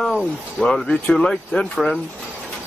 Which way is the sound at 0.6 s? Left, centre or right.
Centre.